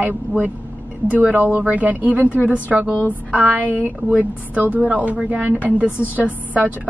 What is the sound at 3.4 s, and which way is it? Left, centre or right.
Speech, right.